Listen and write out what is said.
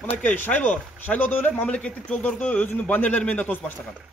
Мынакей, шайлоо деп эле мамлекеттик жолдорду өзүнүн баннерлери менен да тосуп баштаган.